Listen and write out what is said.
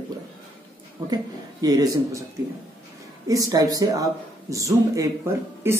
पूरा। ओके, ये इरेजिंग हो सकती है। इस टाइप से आप जूम ऐप पर इस